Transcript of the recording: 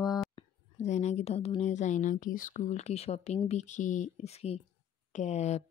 ज़ैना की दादू ने ज़ैना की स्कूल की शॉपिंग भी की, इसकी कैप।